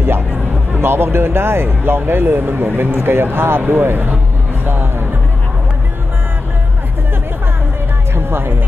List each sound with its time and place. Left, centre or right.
0.7 s speech: right
4.6 s music: right
8.1 s music: right